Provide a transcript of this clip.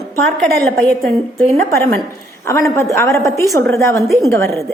பார்க்கடல்ல பைய துயின பரமன், அவரை பத்தி சொல்றதா வந்து இங்க வர்றது.